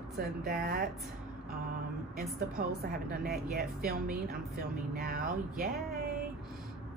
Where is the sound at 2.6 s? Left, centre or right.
Right.